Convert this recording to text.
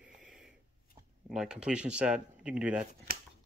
Like completion set, you can do that.